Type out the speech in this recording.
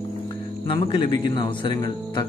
നമുക്ക് ലഭിക്കുന്ന അവസരങ്ങൾ.